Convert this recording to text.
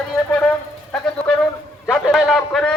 বেরিয়ে পড়ুন, তাকে করুন যাতে লাভ করে।